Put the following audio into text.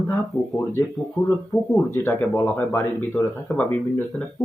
পুকুর, যে পুকুর পুকুর যেটাকে বলা হয়, বাড়ির ভিতরে থাকে বা বিভিন্ন স্থানে।